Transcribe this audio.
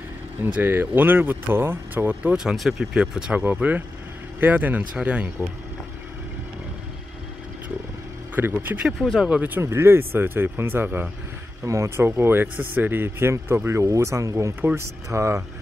이제 오늘부터 저것도 전체 PPF 작업을 해야 되는 차량이고, 그리고 PPF 작업이 좀 밀려 있어요. 저희 본사가 뭐 저거 X3, BMW 530, 폴스타,